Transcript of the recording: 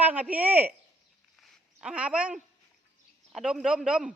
างอะพี่ เอาหาเบิ่ง อะ ดม ดม ดม